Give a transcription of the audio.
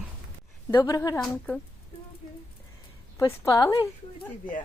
Доброго ранку. Поспали? Что тебе?